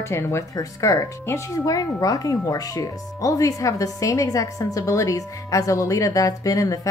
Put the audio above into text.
With her skirt. And she's wearing rocking horse shoes. All of these have the same exact sensibilities as a Lolita that's been in the